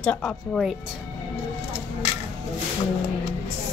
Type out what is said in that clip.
To operate.